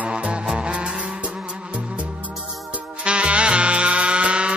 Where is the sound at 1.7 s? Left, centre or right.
Right.